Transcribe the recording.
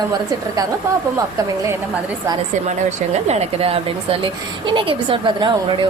முறைச்சிட்டு இருக்காங்க. பாப்போம் அப்கமிங்ல என்ன மாதிரி சுவாரஸ்யமான விஷயங்கள் நடக்குது அப்படின்னு சொல்லி. இன்னைக்கு எபிசோட் பார்த்தீங்கன்னா உங்களுடைய